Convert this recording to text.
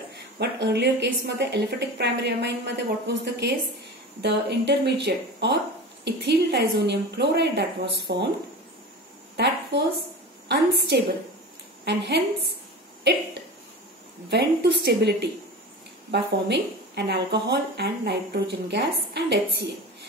But earlier case मध्ये aliphatic primary amine मध्ये what was the case? The intermediate or ethyl diazonium chloride that was formed, that was unstable and hence it went to stability by forming an alcohol and nitrogen gas and HCl.